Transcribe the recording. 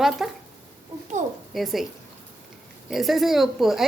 తర్వాత ఉప్పు వేసేయి, వేసేసి ఉప్పు.